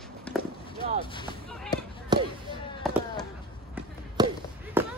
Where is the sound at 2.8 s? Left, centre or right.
Centre.